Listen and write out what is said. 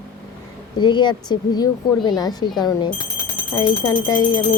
রেগে যাচ্ছে, ভিডিও করবে না সেই কারণে। আর এইখানটায় আমি।